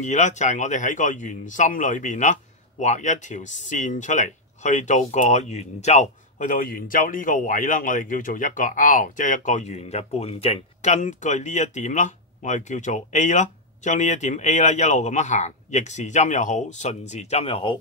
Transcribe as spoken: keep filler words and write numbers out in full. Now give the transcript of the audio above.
義咧就係我哋喺個圓心裏邊啦，畫一條線出嚟，去到個圓周，去到圓周呢個位啦，我哋叫做一個 R，即係一個圓嘅半徑。根據呢一點啦，我哋叫做 A 啦，將呢一點 A 啦一路咁樣行，逆時針又好，順時針又好。